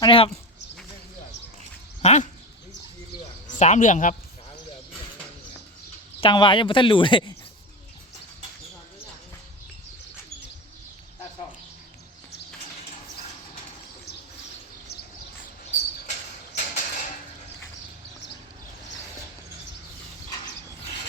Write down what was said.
อันนี้ครับ ฮะ สามเรื่องครับ จังหวะยังบ่ทันรู้เลย